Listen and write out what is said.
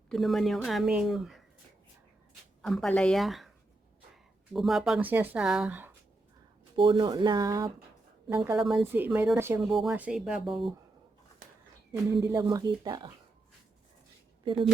Ito naman yung aming ampalaya. Gumapang siya sa puno na ng kalamansi. Mayroon na siyang bunga sa ibabaw. Yan, hindi lang makita. Pero